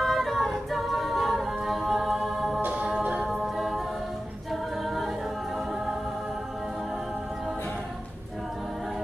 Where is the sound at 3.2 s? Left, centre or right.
Centre.